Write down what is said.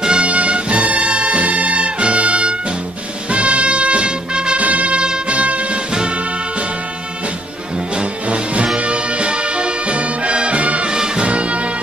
(no speech)